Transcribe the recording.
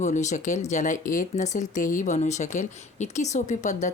बोलू शकेल, ज्याला येत नसेल तेही बनवू शकेल. इतकी सोपी पद्धत.